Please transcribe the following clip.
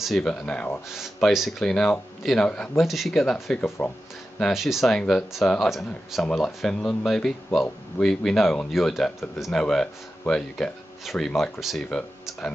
Sievert an hour, basically. Now, you know, where does she get that figure from? Now, she's saying that, I don't know, somewhere like Finland maybe? Well, we know on EURDEP that there's nowhere where you get 3 microsievert an